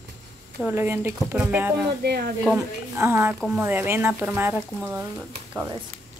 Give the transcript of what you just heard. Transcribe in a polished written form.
Que huele bien rico, pero me agarra como de avena. Ajá, como de avena, pero me agarra como dolor de cabeza.